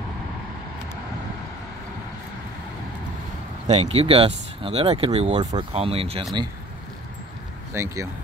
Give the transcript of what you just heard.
Thank you, Gus. Now that I could reward for calmly and gently. Thank you.